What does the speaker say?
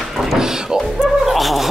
Oh.